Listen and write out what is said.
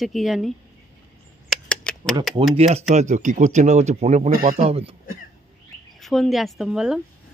কি জানি। ওটা ফোন দিয়ে আসতে হয় তো, কি করছে না করছে ফোনে ফোনে কথা হবে তো। ফোন দিয়ে আসতাম বলো।